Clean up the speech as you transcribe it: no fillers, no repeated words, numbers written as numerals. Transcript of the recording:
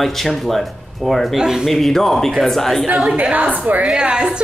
Like chimp blood, or maybe you don't, because It's not like they asked for it. Yeah, it's